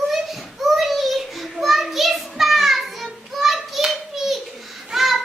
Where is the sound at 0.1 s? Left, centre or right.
Centre.